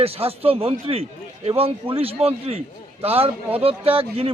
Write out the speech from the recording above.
স্বাস্থ্যমন্ত্রী এবং পুলিশ মন্ত্রী তার পদত্যাগ, যিনি।